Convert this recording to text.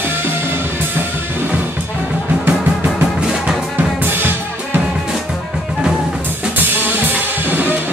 (no speech)